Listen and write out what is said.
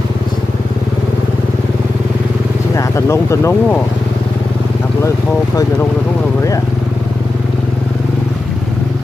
ជាអាតំនងតំនងអាផ្លូវហូរឃើញតំនងតំនងរយៈ។